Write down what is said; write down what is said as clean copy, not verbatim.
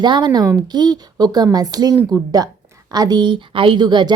శ్రీరామనవమికి ఒక మస్లిన్ గుడ్డ, అది 5 గజాలు.